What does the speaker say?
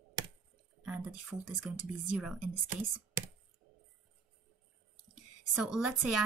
And the default is going to be 0 in this case. So let's say I